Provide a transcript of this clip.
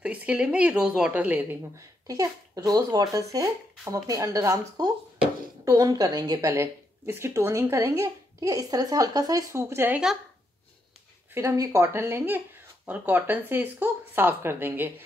तो इसके लिए मैं ये रोज़ वाटर ले रही हूँ, ठीक है। रोज़ वाटर से हम अपनी अंडर आर्म्स को टोन करेंगे, पहले इसकी टोनिंग करेंगे, ठीक है। इस तरह से हल्का सा ये सूख जाएगा, फिर हम ये कॉटन लेंगे और कॉटन से इसको साफ कर देंगे।